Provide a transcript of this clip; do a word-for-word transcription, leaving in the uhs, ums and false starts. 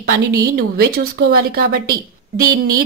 పనిని నువ్వే చూసుకోవాలి కాబట్టి దీన్ని.